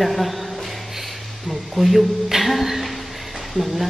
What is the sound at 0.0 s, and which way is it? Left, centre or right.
Speech, centre.